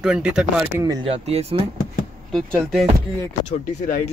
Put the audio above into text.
20 तक मार्किंग मिल जाती है इसमें। तो चलते हैं इसकी एक छोटी सी राइड।